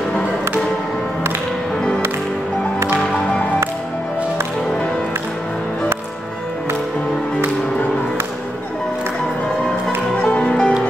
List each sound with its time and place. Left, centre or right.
10.2 s music: centre